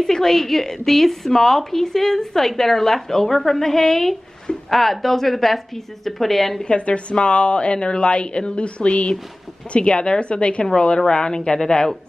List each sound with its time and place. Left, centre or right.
0.0 s a woman's voice: centre
6.6 s a woman's voice: left